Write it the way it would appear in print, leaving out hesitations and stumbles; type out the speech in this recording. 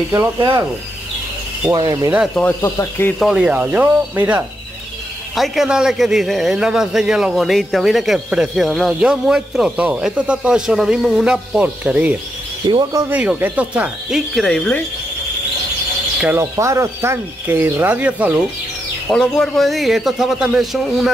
¿Y qué es lo que hago? Pues mira, todo esto está aquí todo liado. Yo, mira, hay canales que dicen, nada más enseña lo bonito, mira qué precioso. No, yo muestro todo. Esto está todo eso ahora mismo en una porquería. Igual que os digo que esto está increíble, que los paros están que irradia salud. Os lo vuelvo a decir, esto estaba también hecho una